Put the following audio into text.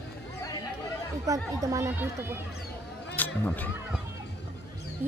Y te mandan pisto, pues. No, hombre.